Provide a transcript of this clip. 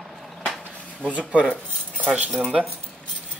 Bozuk para karşılığında.